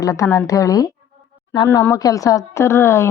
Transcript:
ಮಾಡ್ಲತ್ತಾನ ಅಂಥೇಳಿ. ನಮ್ಮ ಕೆಲಸ ಹತ್ರ.